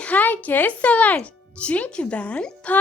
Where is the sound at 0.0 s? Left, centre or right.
Left.